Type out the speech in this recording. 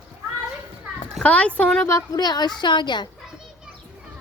Kay sonra bak buraya aşağı gel.